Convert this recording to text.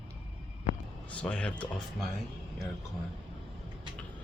So I have to off my aircon.